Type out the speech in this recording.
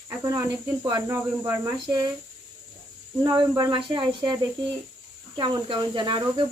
এখন অনেকদিন পর নভেম্বর মাসে আইসা দেখি কেমন কেমন যেন। আর ওকে।